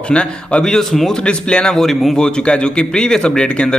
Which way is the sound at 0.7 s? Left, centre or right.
Centre.